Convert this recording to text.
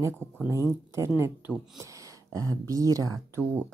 Neko ko na internetu bira tu.